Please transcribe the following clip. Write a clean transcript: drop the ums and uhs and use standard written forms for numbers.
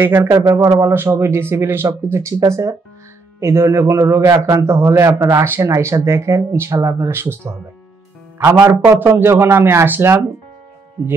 এখানকার ব্যবহার ভালো, সবই ডিসিপ্লিন সবকিছু ঠিক আছে। এই ধরনের কোনো রোগে আক্রান্ত হলে আপনারা আসেন, আইসা দেখেন, ইনশাল্লাহ আপনারা সুস্থ হবেন। আমার প্রথম যখন আমি আসলাম যে